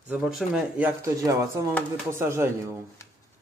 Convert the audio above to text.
Zobaczymy, jak to działa. Co mamy w wyposażeniu.